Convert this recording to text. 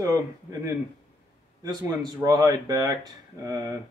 So, and then this one's rawhide backed.